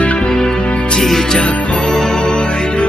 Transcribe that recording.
ที่จะคอยดู